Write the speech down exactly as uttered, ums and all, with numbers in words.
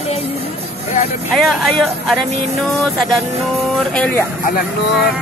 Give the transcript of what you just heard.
Ayo, ayo, ada Minus, ada Nur, Elia. Ada Nur.